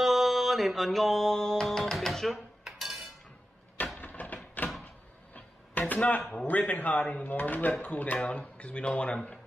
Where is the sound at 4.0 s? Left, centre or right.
Left.